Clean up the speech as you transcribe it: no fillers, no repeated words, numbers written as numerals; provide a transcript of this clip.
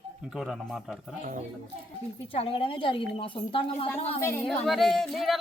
ఇంకెవరన్నా మాట్లాడతారా? పిలిపించి అడగడమే జరిగింది. మా సొంతంగా మాత్రం ఆమె ఏం అనలేదు.